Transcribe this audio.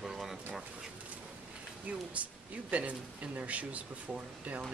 Ивана Марковича. You've been in their shoes before, down.